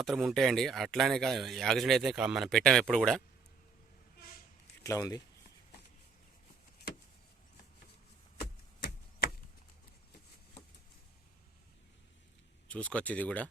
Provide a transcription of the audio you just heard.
మాత్రం ఉంటాయండి. అట్లానే కాదు, యాక్సిడెంట్ అయితే మనం పెట్టాం ఎప్పుడు కూడా. ఇట్లా ఉంది. చూసుకోవచ్చు ఇది కూడా.